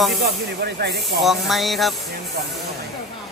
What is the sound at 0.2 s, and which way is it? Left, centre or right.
Speech, right.